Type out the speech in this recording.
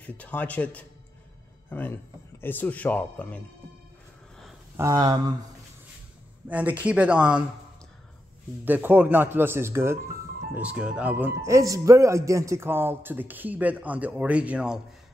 If you touch it, I mean, it's too sharp. I mean, and the keybed on the Korg Nautilus is good. It's good. It's very identical to the keybed on the original.